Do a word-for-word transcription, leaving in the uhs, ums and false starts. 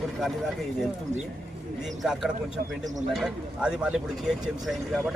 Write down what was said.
Colony దాకా ఇది వెళ్తుంది. ఇది ఇంకా అక్కడ కొంచెం పెండింగ్ ఉందంట. అది మళ్ళీ ఇప్పుడు జిహెచ్ఎంసీ అయింది కాబట్టి.